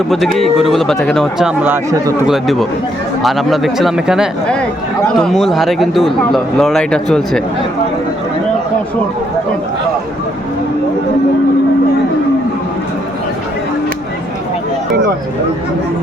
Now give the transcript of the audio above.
উপযোগী গরুগুলো বেচা কেনা হচ্ছে, আমরা সে তথ্যগুলো দিব। আর আমরা দেখছিলাম এখানে তুমুল হারে কিন্তু লড়াইটা চলছে।